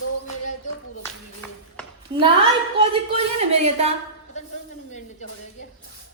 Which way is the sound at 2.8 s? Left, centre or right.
Centre.